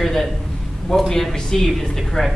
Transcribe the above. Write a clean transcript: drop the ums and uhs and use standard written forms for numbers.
That what we had received is the correct.